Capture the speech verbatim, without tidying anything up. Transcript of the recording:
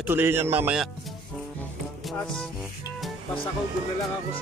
Tulihin yan mamaya. Pas, pas ako, doon na lang ako.